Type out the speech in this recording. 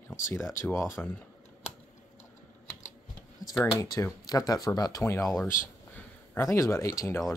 You don't see that too often. That's very neat too. Got that for about $20. I think it was about $18.